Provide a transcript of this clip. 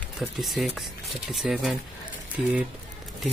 36, 37, 38, 39।